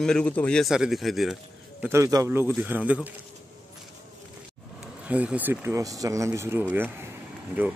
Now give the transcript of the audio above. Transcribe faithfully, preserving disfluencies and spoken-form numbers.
मेरे को तो भैया सारे दिखाई दे रहे हैं, मैं तभी तो आप लोगों को दिखा रहा हूँ। देखो हाँ देखो, स्विफ्ट बस चलना भी शुरू हो गया जो।